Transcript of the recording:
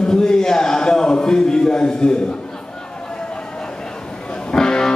Yeah, I know a few of you guys do.